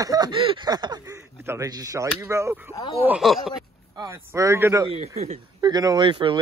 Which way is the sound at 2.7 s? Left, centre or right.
Centre.